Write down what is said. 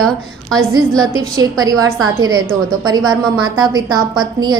Aziz Latif Sheikh પરિવાર સાથે રહેતો હતો. પરિવારમાં માતા, પિતા, પત્ની.